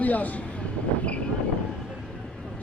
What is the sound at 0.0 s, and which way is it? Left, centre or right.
Speech, left.